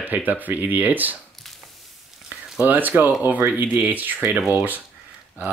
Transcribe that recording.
I picked up for EDH. Well, let's go over EDH tradables.